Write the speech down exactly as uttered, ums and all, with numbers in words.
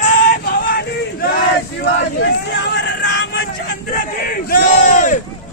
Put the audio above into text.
जय भवानी, जय शिवाजी, सियावर रामचंद्र की जय.